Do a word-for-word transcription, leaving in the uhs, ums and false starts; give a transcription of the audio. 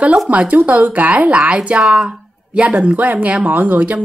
Cái lúc mà chú Tư kể lại cho gia đình của em nghe, mọi người trong.